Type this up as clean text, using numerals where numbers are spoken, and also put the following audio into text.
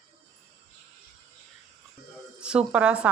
சூப்பராக.